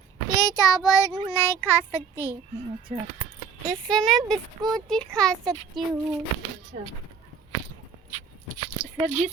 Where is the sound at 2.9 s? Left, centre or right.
Right.